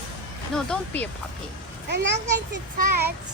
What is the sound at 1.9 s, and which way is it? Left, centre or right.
Speech, right.